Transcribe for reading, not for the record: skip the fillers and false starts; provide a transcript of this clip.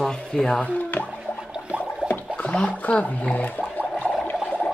Sofija. Kakav je?